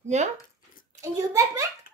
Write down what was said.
Yeah? And you baby?